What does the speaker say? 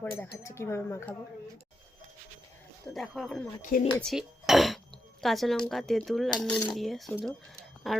পরে দেখাচ্ছি কীভাবে মাখাবো। তো দেখো এখন মাখিয়ে নিয়েছি কাঁচা লঙ্কা, তেঁতুল আর নুন দিয়ে শুধু। আর।